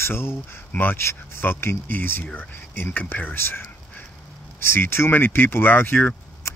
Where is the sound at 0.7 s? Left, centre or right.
Left.